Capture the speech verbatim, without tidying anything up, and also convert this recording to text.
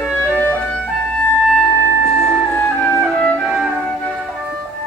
(no speech)